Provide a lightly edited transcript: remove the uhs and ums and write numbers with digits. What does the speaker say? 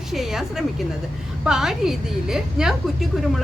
ചെയ്യാൻ ശ്രമിക്കുന്നത്. അപ്പോൾ ആ രീതിയിൽ ഞാൻ കുറ്റിക്കുരുമുളക്.